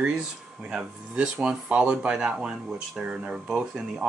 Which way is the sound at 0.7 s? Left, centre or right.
Centre.